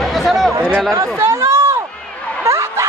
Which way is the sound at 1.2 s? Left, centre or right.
Right.